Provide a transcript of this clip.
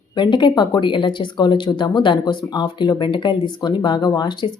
బెండకాయ పకోడీ ఎలా చేసుకోవాలో చూద్దాము. దానికోసం హాఫ్ కిలో బెండకాయలు తీసుకొని బాగా వాష్ చేసి.